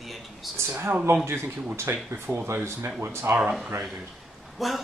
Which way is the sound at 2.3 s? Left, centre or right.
Right.